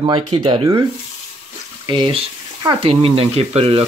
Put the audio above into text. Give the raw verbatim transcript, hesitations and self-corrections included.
Majd kiderül, és hát én mindenképp örülök.